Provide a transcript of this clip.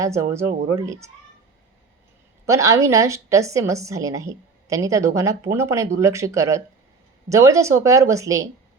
जवळजवळ ओरडलीच. पण अविनाश टसचे मस झाले नाहीत. त्यांनी त्या दोघांना पूर्णपणे दुर्लक्ष करत जवळच्या सोफ्यावर बसले.